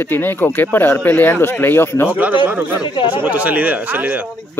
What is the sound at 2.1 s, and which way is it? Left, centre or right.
Speech, right.